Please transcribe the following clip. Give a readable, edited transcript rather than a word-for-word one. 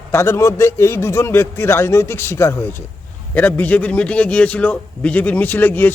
তাদের মধ্যে এই দুজন ব্যক্তি রাজনৈতিক শিকার হয়েছে। এরা বিজেপির মিটিংয়ে গিয়েছিল, বিজেপির মিছিলে গিয়েছিল।